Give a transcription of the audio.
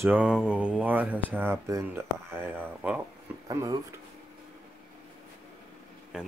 So a lot has happened. I moved. And